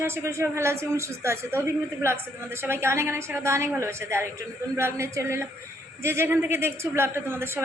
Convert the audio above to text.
আশা করি সবাই ভালো আছে এবং সুস্থ আছে। তো অভিজ্ঞতা ব্লগসে তোমাদের সবাইকে অনেক অনেক স্বাগত, অনেক ভালোবাসা। আর একটু নতুন ব্লগ নিয়ে চলে এলাম। যে যেখান থেকে দেখছো ব্লগটা, তোমাদের সবাই।